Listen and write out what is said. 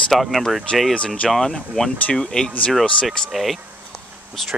Stock number J as in John, 12806A. Was